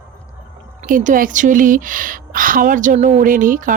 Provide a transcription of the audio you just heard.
কিন্তু অ্যাকচুয়ালি হাওয়ার জন্য ওড়েনি।